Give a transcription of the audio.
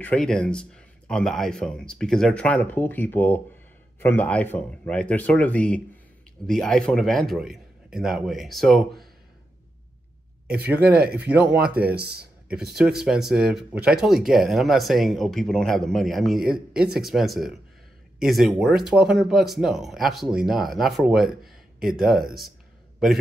Trade-ins on the iPhones because they're trying to pull people from the iPhone, right? They're sort of the iPhone of Android in that way. So if you don't want this, if it's too expensive, which I totally get, and I'm not saying, oh, people don't have the money. I mean, it's expensive. Is it worth 1,200 bucks? No, absolutely not. Not for what it does. But if